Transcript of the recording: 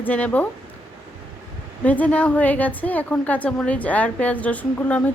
ভেজে নেব। ভেজে নেওয়া হয়ে গেছে। এখন কাঁচামরিচ আর পেঁয়াজ রসুনগুলো আমি